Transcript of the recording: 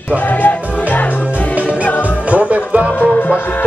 Tuombe mgambo wa.